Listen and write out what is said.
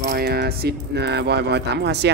Vòi xịt, vòi tắm hoa sen.